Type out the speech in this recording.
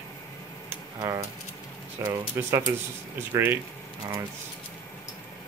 So this stuff is great. It's